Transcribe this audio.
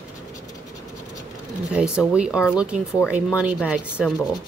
Okay, so we are looking for a money bag symbol.